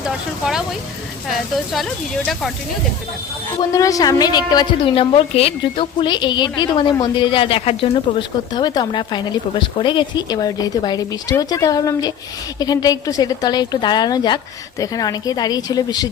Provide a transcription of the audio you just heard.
দর্শন করাবোই। তো চলো ভিডিওটা কন্টিনিউ দেখতে থাকো। বন্ধুরা, সামনেই দেখতে পাচ্ছ 2 নম্বর গেট। জুতো খুলে এই গেট দিয়ে তোমাদের মন্দিরে যা দেখার জন্য প্রবেশ করতে হবে। তো আমরা ফাইনালি প্রবেশ করে গেছি। এবার যেহেতু বাইরে বৃষ্টি হচ্ছে, তাই ভাবলাম যে এখানটা একটু সেটের তলায় একটু দাঁড়ানো যাক। তো এখানে অনেকেই দাঁড়িয়ে ছিল বৃষ্টির।